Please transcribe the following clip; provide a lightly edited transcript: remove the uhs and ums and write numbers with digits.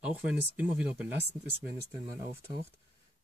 Auch wenn es immer wieder belastend ist, wenn es denn mal auftaucht.